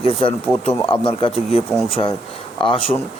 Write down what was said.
প্রথম আপনার কাছে গিয়ে পৌঁছায়। আসুন।